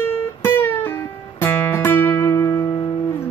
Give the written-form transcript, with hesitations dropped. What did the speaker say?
(no speech)